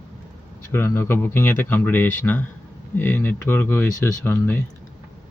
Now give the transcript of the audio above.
చూడండి, ఒక బుకింగ్ అయితే కంప్లీట్ చేసిన. ఈ నెట్వర్క్ ఇష్యూస్ ఉంది.